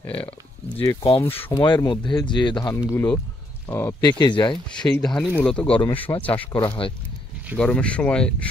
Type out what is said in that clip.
যে কম সময়ের মধ্যে যে ধানগুলো পেকে যায় সেই ধানই মূলত গরমের সময় চাষ করা হয়। গরমের সময়।